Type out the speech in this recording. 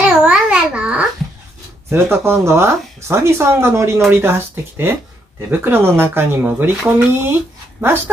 すると今度は、うさぎさんがノリノリで走ってきて、手袋の中に潜り込みました。